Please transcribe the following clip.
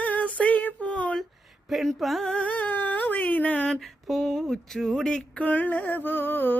ஆசை போல் பெண் பாவை நான் பூச்சூடிக்கொள்ளவோ.